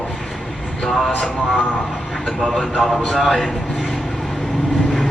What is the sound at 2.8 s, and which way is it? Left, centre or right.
A man's voice, centre.